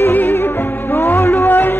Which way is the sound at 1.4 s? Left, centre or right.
Left.